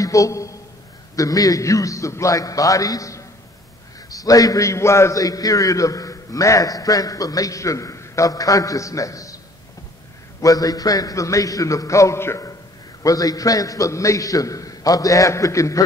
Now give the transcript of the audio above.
People, the mere use of black bodies. Slavery was a period of mass transformation of consciousness, was a transformation of culture, was a transformation of the African person.